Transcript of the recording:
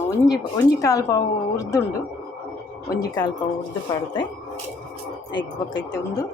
ಒಂಜಿ ಒಂಜಿ ಕಾಲು ಪಾವು ಉರ್ದುಂಡು, ಒಂಜಿ ಕಾಲು ಪಾವು ಉರ್ದು ಪಾಡ್ದೆ. ಐಕ್ ಬೊಕ್ಕ ಇತ್ತೆ ಉಂದು.